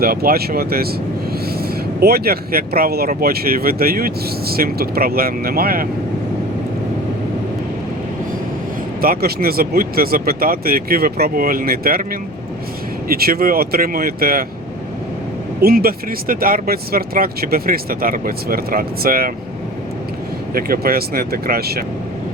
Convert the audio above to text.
Оплачуватись. Одяг, як правило, робочий видають, з цим тут проблем немає. Також не забудьте запитати, який випробувальний термін і чи ви отримуєте unbefristet Arbeitsvertrag чи befristet Arbeitsvertrag. Це, як його пояснити краще.